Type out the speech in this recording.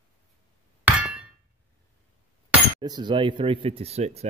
This is a 356